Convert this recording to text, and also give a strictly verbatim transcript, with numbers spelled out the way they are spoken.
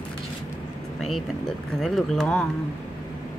They even look, 'cause they look long.